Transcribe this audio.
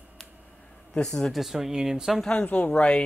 This is a disjoint union. Sometimes we'll write